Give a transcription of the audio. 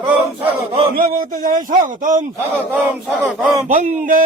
স্বাগতম। নবাগত জানাই স্বাগতম। স্বাগতম, স্বাগতম। বন্দে।